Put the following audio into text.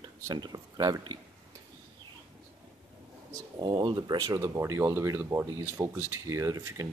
center of gravity. So all the pressure of the body, all the weight of the body is focused here. If you can